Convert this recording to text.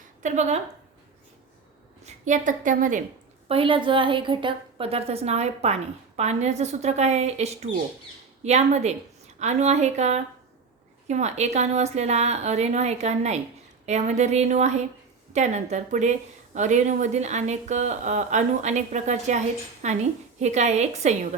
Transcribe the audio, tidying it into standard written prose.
तर बघा, या तक्त्यामध्ये पहिला जो आहे घटक पदार्थाचं नाव आहे पाणी. पाण्याचं सूत्र काय आहे? H2O. यामध्ये अणू आहे का किंवा एक अणू असलेला रेणू आहे का? नाही. यामध्ये रेणू आहे. त्यानंतर पुढे रेणूमधील अनेक अणू अनेक प्रकारचे आहेत आणि हे काय आहे? एक संयुग.